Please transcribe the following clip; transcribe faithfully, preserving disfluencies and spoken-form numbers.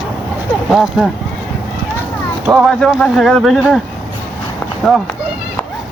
আচ্ছা, ও ভাই, পঞ্চাশ টাকা বেশি। ও।